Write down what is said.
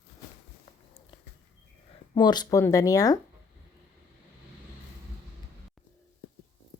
3 spoon ಧನಿಯಾ.